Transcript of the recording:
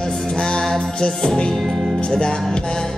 Just had to speak to that man.